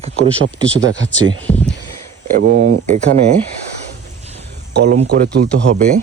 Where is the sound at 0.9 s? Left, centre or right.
Left.